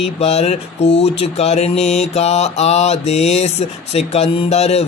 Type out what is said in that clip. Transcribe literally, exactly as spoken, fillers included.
पर कूच करने का आदेश सिकंदर।